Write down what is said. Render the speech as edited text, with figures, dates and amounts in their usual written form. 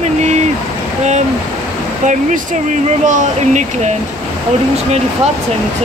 Germany, beim Mystery River im Nickland. Aber du musst mir die Fahrt zeigen.